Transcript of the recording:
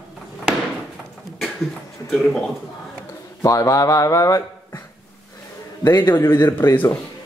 Terremoto. Vai, vai, vai, vai, vai. Dai che ti voglio vedere preso.